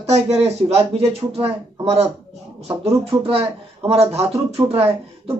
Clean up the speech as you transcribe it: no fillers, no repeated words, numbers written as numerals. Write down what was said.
है कि अरे शिवराज विजय छूट रहा है, हमारा शब्दरूप छूट रहा है, हमारा धातुरूप छूट रहा है। तो।